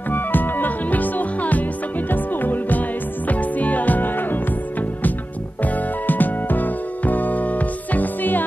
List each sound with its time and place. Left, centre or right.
0.1 s music: left